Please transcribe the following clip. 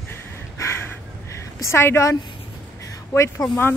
Poseidon, wait for mommy.